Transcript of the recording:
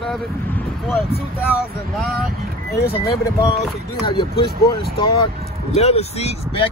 Of it. For a 2009, it is a limited model, so you do have your push button start, leather seats, back.